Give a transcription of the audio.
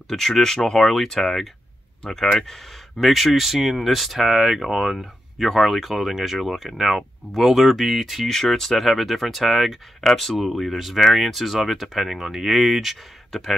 The traditional Harley tag, okay? Make sure you're seeing this tag on your Harley clothing as you're looking. Now, will there be t-shirts that have a different tag? Absolutely. There's variances of it depending on the age, depending